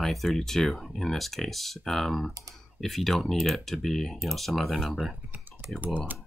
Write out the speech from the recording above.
I32 in this case. If you don't need it to be, you know, some other number, it will